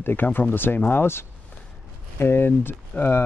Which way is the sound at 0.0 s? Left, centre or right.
Left.